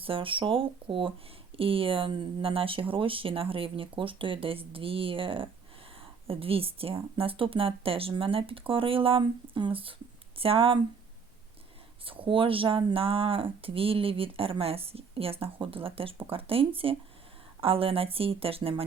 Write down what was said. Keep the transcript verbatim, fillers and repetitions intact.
Шовку і на наші гроші, на гривні, коштує десь дві двісті. Наступна теж мене підкорила. Ця схожа на твілі від Hermes. Я знаходила теж по картинці, але на цій теж нема.